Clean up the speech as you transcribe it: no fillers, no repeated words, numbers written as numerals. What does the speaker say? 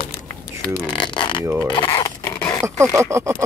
Truly yours.